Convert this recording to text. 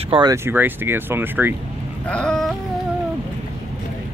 Car that you raced against on the street?